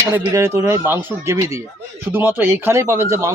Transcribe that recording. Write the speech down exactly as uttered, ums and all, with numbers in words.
এখানে বিরিয়ানি তৈরি হয় মাংসর গ্রেভি দিয়ে। শুধুমাত্র এইখানেই পাবেন যে মাংস।